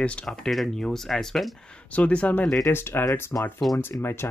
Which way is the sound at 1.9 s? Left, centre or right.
Left.